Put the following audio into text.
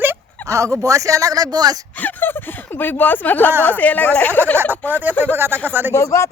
अगं, बॉस यायला लागलाय, boss. Big boss मधला बॉस यायला लागलाय. बॉस यायला लागलाय, आता पळत येतोय बघ आता कसा लगेच. बघू आता.